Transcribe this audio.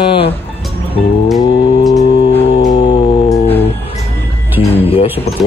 Oh, dia sepertinya.